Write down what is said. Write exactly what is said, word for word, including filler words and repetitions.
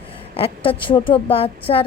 একটা ছোট বাচ্চার।